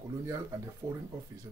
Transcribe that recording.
Colonial and the Foreign Office.